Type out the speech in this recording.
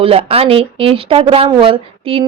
आणि इंस्टाग्रामवर ती.